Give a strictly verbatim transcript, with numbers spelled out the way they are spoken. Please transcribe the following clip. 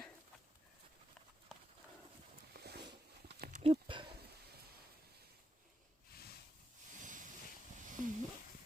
อึบ